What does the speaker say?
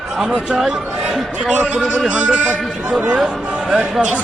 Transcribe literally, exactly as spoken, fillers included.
আমরা চাই শিক্ষক, আমরা পুরোপুরি হান্ড্রেড পার্সেন্ট শিক্ষক হয়ে ক্লাসে।